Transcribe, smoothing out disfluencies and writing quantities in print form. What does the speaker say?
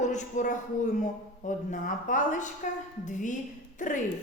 Поруч порахуємо. Одна паличка, дві, три.